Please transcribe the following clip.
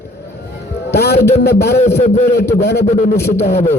তার জন্য 12 ফেব্রুয়ারি একটি গণভোট অনুষ্ঠিত হবে।